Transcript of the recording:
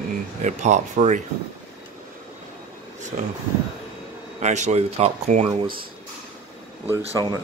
And it popped free. So actually the top corner was loose on it.